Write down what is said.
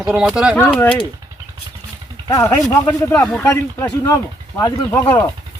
કરો માત્ર. એવું નહીં. હા, હરખાઈને ફોન કરી તો પેલા મૂર્ખાજીને, પેલા શું નામ, માલજીભાઈને ફોન કરો.